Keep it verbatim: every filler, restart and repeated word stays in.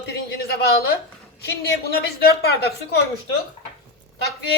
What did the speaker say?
Pirincinize bağlı. Şimdi buna biz dört bardak su koymuştuk. Takviye.